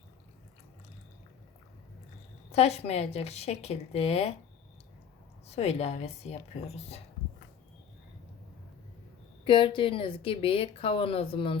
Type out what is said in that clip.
Taşmayacak şekilde su ilavesi yapıyoruz. Gördüğünüz gibi kavanozumun